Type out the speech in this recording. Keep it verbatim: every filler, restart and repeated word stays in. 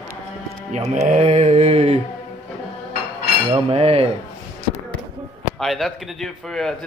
Yummy. Yummy. All right, that's gonna do it for uh,